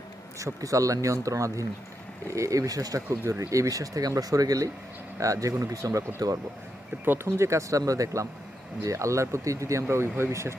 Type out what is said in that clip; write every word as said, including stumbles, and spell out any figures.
সব কিছু আল্লাহর নিয়ন্ত্রণাধীন, এই বিশ্বাসটা খুব জরুরি। এই বিশ্বাস থেকে আমরা সরে গেলেই যে কোনো কিছু আমরা করতে পারবো। প্রথম যে কাজটা আমরা দেখলাম যে আল্লাহর প্রতি যদি আমরা ওই ভয় বিশ্বাস।